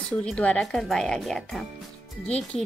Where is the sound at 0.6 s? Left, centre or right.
Centre.